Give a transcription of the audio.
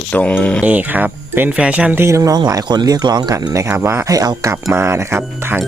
ตรงนี้ครับ เป็นแฟชั่นที่น้องๆหลายคนเรียกร้องกันนะครับ ว่าให้เอากลับมานะครับทาง